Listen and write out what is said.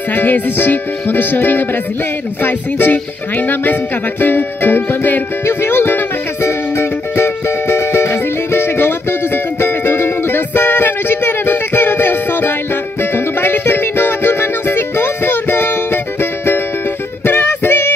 A resistir quando o chorinho brasileiro faz sentir, ainda mais um cavaquinho com um pandeiro e o violão na marcação. Brasileirinho chegou a todos, o cantor fez todo mundo dançar a noite inteira no terreiro até o sol bailar. E quando o baile terminou, a turma não se conformou. Brasil!